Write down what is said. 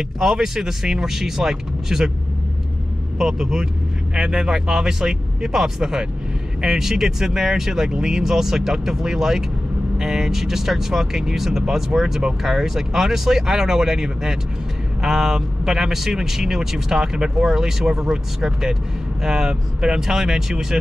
Obviously the scene where she's like, pop the hood, and then like obviously he pops the hood, and she gets in there and she like leans all seductively like, and she just starts fucking using the buzzwords about cars. Like, honestly, I don't know what any of it meant, but I'm assuming she knew what she was talking about, or at least whoever wrote the script did. But I'm telling you, man, she was